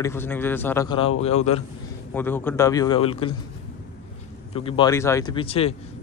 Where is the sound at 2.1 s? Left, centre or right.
Centre.